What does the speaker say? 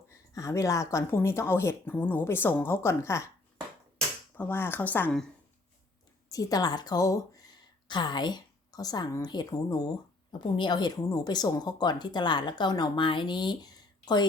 หาเวลาก่อนพรุ่งนี้ต้องเอาเห็ดหูหนูไปส่งเขาก่อนค่ะ เพราะว่าเขาสั่ง ที่ตลาดเขา ขายเขาสั่งเห็ดหูหนูแล้วพรุ่งนี้เอาเห็ดหูหนูไปส่งเขาก่อนที่ตลาดแล้วก็เอาหน่อไม้นี้ค่อย